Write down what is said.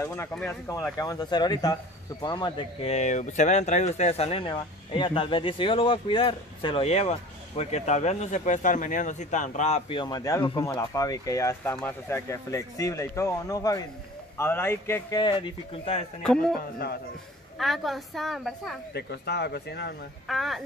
Alguna comida así como la que vamos a hacer ahorita, supongamos de que se hubieran traído ustedes al nene, ¿va? Ella tal vez dice, yo lo voy a cuidar, se lo lleva, porque tal vez no se puede estar meneando así tan rápido, más de algo como la Fabi, que ya está más, o sea, que flexible y todo, ¿no, Fabi? Habla ahí, ¿qué dificultades tenías ¿Cómo? Cuando estabas así? Ah, cuando estaba embarazada. ¿Te costaba cocinar, no? Ah,